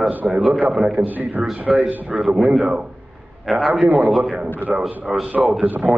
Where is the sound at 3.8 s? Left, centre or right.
Right.